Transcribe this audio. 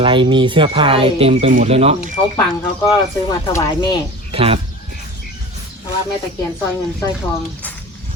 อะไรมีเสื้อผ้าอะไรเต็มไปหมดเลยเนาะ เขาปังเขาก็ซื้อมาถวายแม่ ครับ เพราะว่าแม่ตะเคียนสร้อยเงินสร้อยทอง